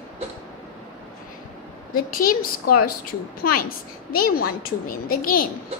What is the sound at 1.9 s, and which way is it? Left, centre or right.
Speech, left.